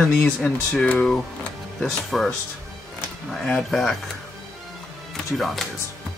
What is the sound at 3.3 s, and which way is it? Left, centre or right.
Speech, centre.